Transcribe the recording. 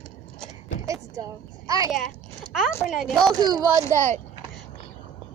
It's dumb. Alright, yeah. I have an idea. Goku won that.